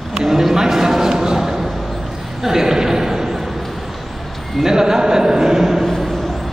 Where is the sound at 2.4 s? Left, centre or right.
Centre.